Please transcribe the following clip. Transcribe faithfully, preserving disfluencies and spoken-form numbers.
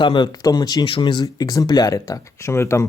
Саме в тому чи іншому із- екземплярі, так. Якщо ми там.